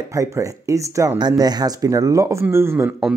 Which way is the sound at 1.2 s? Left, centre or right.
Right.